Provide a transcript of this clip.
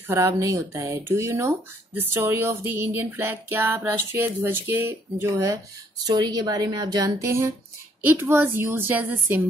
खराब नहीं होता है। Do you know the story of the Indian flag? क्या आप राष्ट्रीय ध्वज के जो है स्टोरी के बारे में आप जानते हैं? It was used as a symbol.